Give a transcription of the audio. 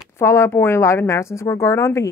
Fall Out Boy live in Madison Square Garden on